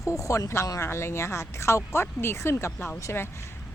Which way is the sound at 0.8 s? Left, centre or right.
Left.